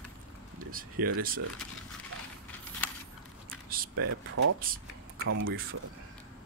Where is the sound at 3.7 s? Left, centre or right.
Right.